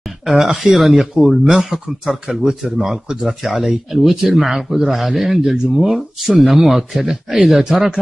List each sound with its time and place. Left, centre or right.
0.2 s speech: centre
1.1 s speech: centre